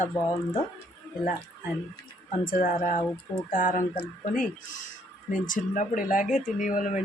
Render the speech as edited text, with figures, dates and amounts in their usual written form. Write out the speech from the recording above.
బాగుందో. ఇలా పంచదార, ఉప్పు, కారం కలుపుకొని మేము చిన్నప్పుడు ఇలాగే తినేవాళ్ళం.